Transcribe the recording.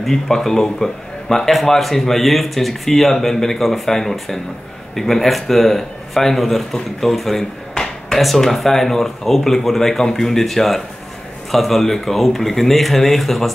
Die pakken lopen. Maar echt waar, sinds mijn jeugd, sinds ik 4 jaar ben, ben ik al een Feyenoord fan, man. Ik ben echt Feyenoorder tot de dood, vriend. SO naar Feyenoord. Hopelijk worden wij kampioen dit jaar. Het gaat wel lukken, hopelijk. In 99 was